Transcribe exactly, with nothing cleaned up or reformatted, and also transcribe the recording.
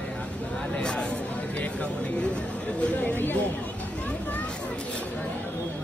लगा ले यार, किसी एक का वो नहीं है।